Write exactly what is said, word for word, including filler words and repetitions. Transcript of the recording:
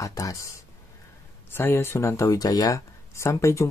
Atas. Saya Sunanta Wijaya, sampai jumpa.